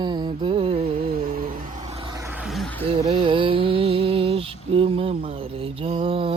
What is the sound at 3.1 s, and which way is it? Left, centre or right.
Mantra, centre.